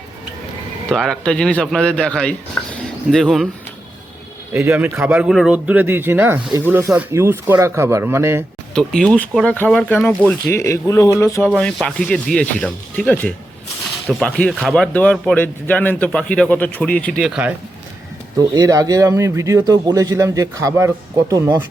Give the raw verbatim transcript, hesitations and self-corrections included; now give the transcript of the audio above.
তো আর একটা জিনিস আপনাদের দেখাই, দেখুন এই যে আমি খাবারগুলো রোদ্দুরে দিয়েছি না, এগুলো সব ইউজ করা খাবার। মানে তো ইউজ করা খাবার কেন বলছি, এগুলো হলো সব আমি পাখিকে দিয়েছিলাম, ঠিক আছে। তো পাখিকে খাবার দেওয়ার পরে জানেন তো পাখিরা কত ছড়িয়ে ছিটিয়ে খায়। তো এর আগে আমি ভিডিওতেও বলেছিলাম যে খাবার কত নষ্ট।